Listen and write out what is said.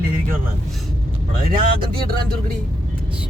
ശരിക്കും പറഞ്ഞാ ഇവിടെ രാഗം തിയേറ്റർ കാണിച്ചു കൊടുക്കടി.